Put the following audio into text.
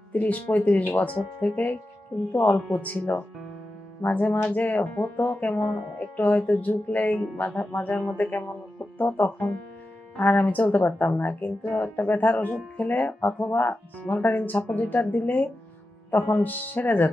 30-35 বছর থেকে, কিন্তু অল্প ছিল। মাঝে মাঝে হতো কেমন একটু হয়তো ঝুঁকলেই মাথার মধ্যে কেমন করতো, তখন আর আমি চলতে পারতাম না। কিন্তু একটা ব্যথার ওষুধ খেলে অথবা ভল্টারিন সাপোজিটর দিলেই তখন সেরে যেত।